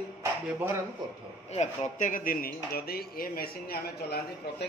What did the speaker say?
ବ୍ୟବହାର ଆମେ କରିଥାଉ। ଆଜ୍ଞା, ପ୍ରତ୍ୟେକ ଦିନ ଯଦି ଏ ମେସିନ୍ ଆମେ ଚଲାନ୍ତି, ପ୍ରତ୍ୟେକ।